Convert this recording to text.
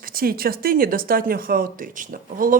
В цій частині достатньо хаотично.